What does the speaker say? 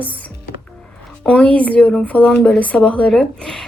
Onu izliyorum falan böyle sabahları.